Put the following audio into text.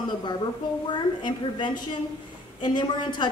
On the barberpole worm and prevention, and then we're going to touch